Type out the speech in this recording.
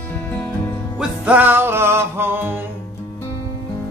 Without a home.